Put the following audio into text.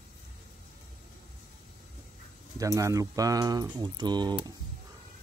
Jangan lupa untuk